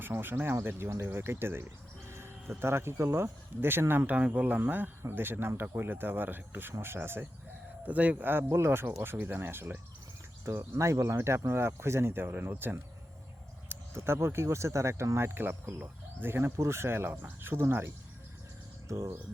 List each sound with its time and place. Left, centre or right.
0.0 s speech: right
2.0 s a sound: right
2.6 s speech: right
7.9 s speech: right